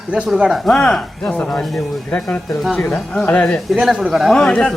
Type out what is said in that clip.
ಇದೇ ಸುಡುಗಾಡ? ಹಾಂ. ಇದೆ ಸರ್, ಅಲ್ಲಿ ಗಿಡ ಕಾಣುತ್ತೆ, ಹುಣ್ಸೆ ಗಿಡ, ಅದೇ ಅದೇ. ಇದೇನ ಸುಡುಗಾಡ? ಇದೆ.